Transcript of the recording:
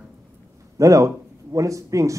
No, when it's being